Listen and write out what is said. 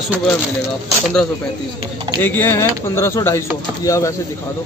रुपये में मिलेगा 1535। एक ये है 1500 250, ये आप ऐसे दिखा दो।